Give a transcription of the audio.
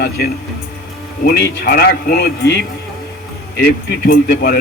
আছেন, উনি ছাড়া কোনো জীব একটু চলতে পারে।